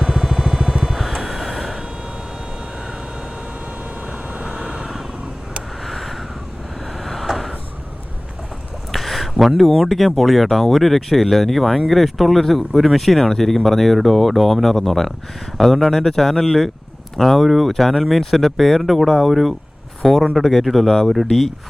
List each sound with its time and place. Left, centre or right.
0.0 s vehicle: centre
0.9 s vehicle: centre
4.0 s vehicle: right
4.5 s vehicle: centre
8.9 s speech: centre